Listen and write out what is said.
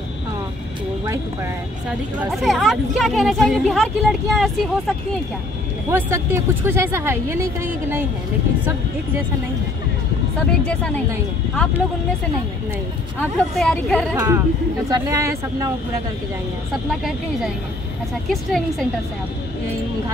हाँ, वो वाइफ पड़ा है शादी के बाद। अच्छा, आप क्या कहना चाहेंगे, बिहार की लड़कियां ऐसी हो सकती हैं क्या? हो सकती है, कुछ कुछ ऐसा है, ये नहीं कहेंगे कि नहीं है, लेकिन सब एक जैसा नहीं है। सब एक जैसा नहीं है। आप लोग उनमें से नहीं है? नहीं। आप लोग तैयारी कर रहे हैं? हाँ, जो करने आए हैं सपना वो पूरा करके जाएंगे। सपना करके ही जाएंगे। अच्छा, किस ट्रेनिंग सेंटर से आप?